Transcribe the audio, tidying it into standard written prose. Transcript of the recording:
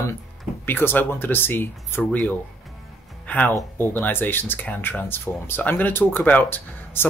because I wanted to see for real how organizations can transform. So I'm going to talk about some